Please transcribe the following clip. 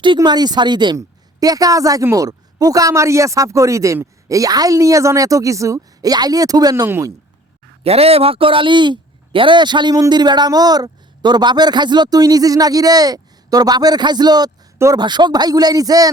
ঠিক মারি সারি দেম, টেকা যাক মোর, পোকা মারিয়ে সাফ করি দেম। এই আইল নিয়ে জন এত কিছু, এই আইলিয়ে থুবেন নং মুই। কেরে ভক্কর আলী, কেরে শালি মন্দির বেড়া মোর, তোর বাপের খাইছিল তুই নিছিস নাকি রে? তোর বাপের খাইছিল তোর শোক ভাই গুলাই নিছেন।